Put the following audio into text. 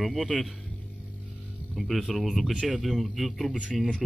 Работает. Компрессор воздух качает, дым, трубочки немножко.